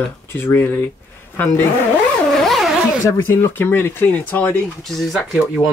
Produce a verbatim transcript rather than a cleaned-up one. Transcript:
Which is really handy. Keeps everything looking really clean and tidy, which is exactly what you want.